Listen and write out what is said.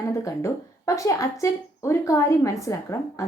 ഞാനത് കണ്ടു. പക്ഷേ അച്ഛൻ ഒരു കാര്യം മനസ്സിലാക്കണം.